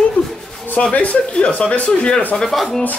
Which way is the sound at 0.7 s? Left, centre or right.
Left.